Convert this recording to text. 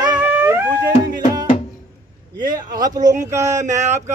मुझे नहीं मिला, ये आप लोगों का है, मैं आपका।